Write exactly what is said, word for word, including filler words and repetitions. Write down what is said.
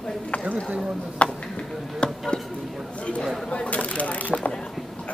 Everything on this has been verified to be working correctly. It's got a chip in it.